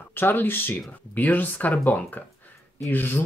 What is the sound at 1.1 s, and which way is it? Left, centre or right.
Speech, left.